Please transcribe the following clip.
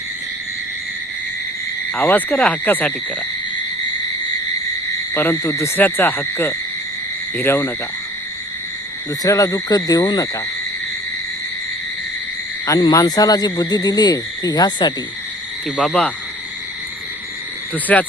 आवाज करा, हक्कासाठी करा, परंतु दुसऱ्याचा हक्क हिरावू नका, दुसऱ्याला दुःख देऊ नका. आणि माणसाला जी बुद्धी दिली ती ह्याचसाठी की बाबा दुसऱ्याचा.